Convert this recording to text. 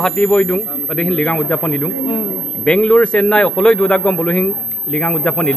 Guwahati bo idung, édésin Lígang udjapon idung. Bangalore, Chennai, okoloi dudaggom bulusin Lígang udjapon idung.